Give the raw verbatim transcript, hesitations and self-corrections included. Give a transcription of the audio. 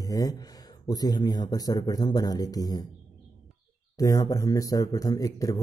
है उसे हम यहाँ पर सर्वप्रथम बना लेते हैं। तो यहाँ पर हमने सर्वप्रथम एक त्रिभुज।